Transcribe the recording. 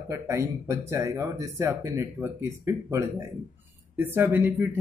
आपका टाइम बच जाएगा और जिससे आपके नेटवर्क की स्पीड बढ़ जाएगी। तीसरा बेनिफिट।